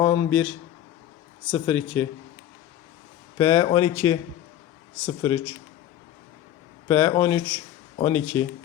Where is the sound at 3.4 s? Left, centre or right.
Centre.